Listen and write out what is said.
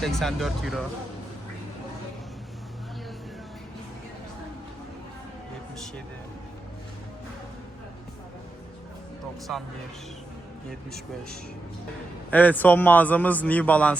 84 euro. 77, 91, 75. Evet, son mağazamız New Balance.